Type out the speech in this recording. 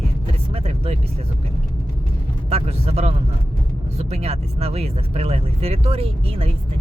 30 метрів до і після зупинки. Також заборонено зупинятись на виїздах з прилеглих територій і на відстані.